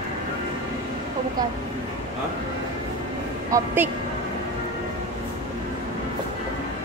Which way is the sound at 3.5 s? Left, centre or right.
Centre.